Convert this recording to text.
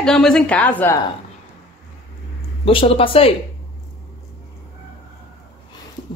Chegamos em casa. Gostou do passeio?